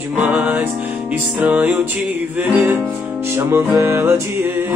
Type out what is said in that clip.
Demais, estranho te ver chamando ela de.